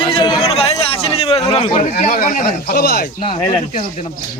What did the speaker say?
ভাই, 80 নিচে। ভাই। না, 65,000 দেন আপনি।